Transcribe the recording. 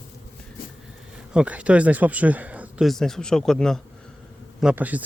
Ok, to jest najsłabszy układ na pasiece.